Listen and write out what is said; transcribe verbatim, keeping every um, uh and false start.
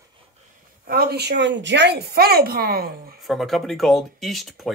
I'll be showing Giant Funnel Pong. From a company called East Point.